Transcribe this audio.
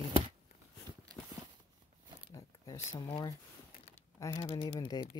Look, there's some more. I haven't even debuted.